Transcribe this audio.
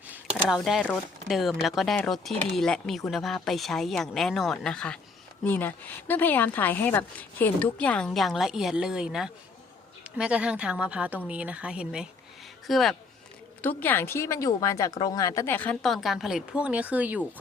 เราได้รถเดิมแล้วก็ได้รถที่ดีและมีคุณภาพไปใช้อย่างแน่นอนนะคะ นี่นะนุ่นพยายามถ่ายให้แบบเห็นทุกอย่างอย่างละเอียดเลยนะ แม้กระทั่งทางมะพร้าวตรงนี้นะคะ เห็นไหม คือแบบ ทุกอย่างที่มันอยู่มาจากโรงงานตั้งแต่ขั้นตอนการผลิตพวกนี้คืออยู่